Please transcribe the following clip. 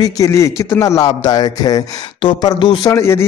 के लिए कितना लाभदायक है। तो प्रदूषण यदि।